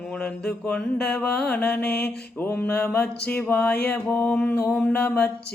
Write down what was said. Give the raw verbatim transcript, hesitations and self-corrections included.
உணர்ந்து கொண்ட வாணனே. ஓம் நமச்சிவாய ஓம் ஓம் நமச்சி.